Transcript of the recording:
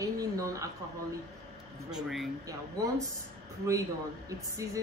Any non-alcoholic drink. Yeah, once sprayed on, it ceases.